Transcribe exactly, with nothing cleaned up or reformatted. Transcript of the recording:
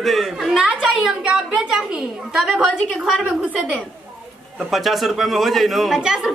दे। ना चाहिए हमके, अबे चाहिए, तबे भौजी के घर में घुसे दे। तो पचास रुपए में हो जाई नो? पचास।